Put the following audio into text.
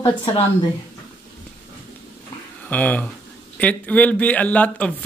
Пацранды. Oh. It will be a lot of